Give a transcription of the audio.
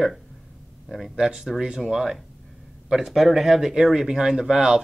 I mean, that's the reason why. But it's better to have the area behind the valve.